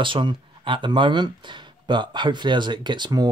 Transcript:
On at the moment, but hopefully as it gets more